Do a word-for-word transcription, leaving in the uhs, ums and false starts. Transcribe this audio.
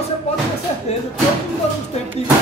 Você pode ter certeza, todos os outros tempos de